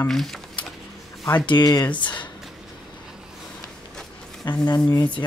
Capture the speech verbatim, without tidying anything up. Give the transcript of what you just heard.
Um, ideas, and then use the